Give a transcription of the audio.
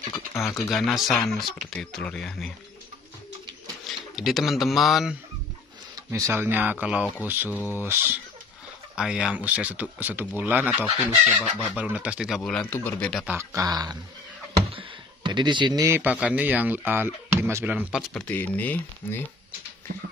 keganasan seperti itu lur ya nih. Jadi teman-teman, misalnya kalau khusus ayam usia satu bulan ataupun usia baru netas 3 bulan tuh berbeda pakan. Jadi di sini pakannya yang 594 seperti ini nih.